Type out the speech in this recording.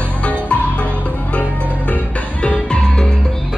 (no speech)